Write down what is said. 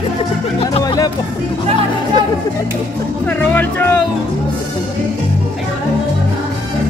Ya no bailemos. ¡Se robó el show!